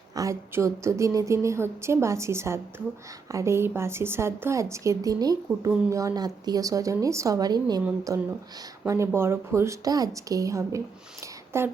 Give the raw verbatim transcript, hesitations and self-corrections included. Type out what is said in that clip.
আর চোদ্দো দিনে দিনে হচ্ছে বাসি শ্রাদ্ধ। আর এই বাসি শ্রাদ্ধ আজকের দিনেই কুটুমজন, আত্মীয় স্বজনের সবারই নেমন্তন্ন, মানে বড় ভোজটা আজকেই হবে। তার।